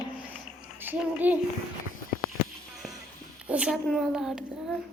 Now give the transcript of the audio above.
Şimdi uzatmalarda.